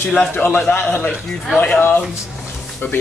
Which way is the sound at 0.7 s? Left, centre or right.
Left.